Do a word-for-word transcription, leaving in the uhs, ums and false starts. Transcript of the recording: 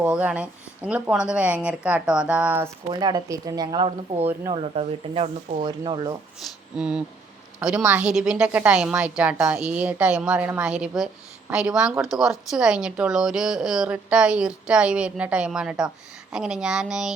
പോവുകയാണ്. ഞങ്ങൾ പോണത് വേങ്ങരക്കാട്ടോ. അതാ സ്കൂളിന്റെ അവിടെ എത്തിയിട്ടുണ്ട്. ഞങ്ങൾ അവിടുന്ന് പോരുന്നുള്ളൂ കേട്ടോ, വീട്ടിന്റെ അവിടുന്ന് പോരുന്നുള്ളൂ. ഒരു മഹരിബിന്റെ ഒക്കെ ടൈം ആയിട്ടാട്ടോ ഈ ടൈം പറയണ. മഹരിബ് മഹരിബ് ബാങ്ക് കൊടുത്ത് കുറച്ച് കഴിഞ്ഞിട്ടുള്ളൂ. ഒരു ഇരുട്ടായി ഇരുട്ടായി വരുന്ന ടൈമാണ് കേട്ടോ. അങ്ങനെ ഞാൻ.